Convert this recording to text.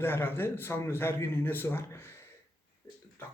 Herhalde salmıyoruz. Her gün iğnesi var.